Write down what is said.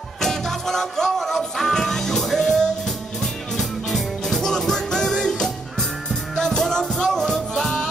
That's what I'm throwing upside your head. Well, a brick, baby. That's what I'm throwing upside.